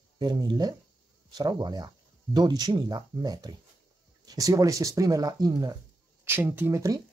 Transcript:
Per 1000 sarà uguale a 12.000 metri. E se io volessi esprimerla in centimetri,